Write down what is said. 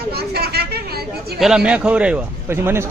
પેલા મેં ખવડાવ્યા, પછી મનીષ.